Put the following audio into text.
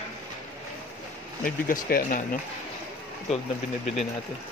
May bigas kaya na ano? Tulad na binibili natin.